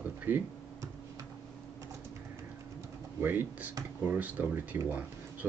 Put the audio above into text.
P weight equals WT1. So